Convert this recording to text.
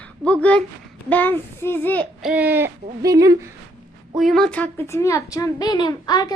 Bugün ben sizi benim uyuma taklitimi yapacağım. Benim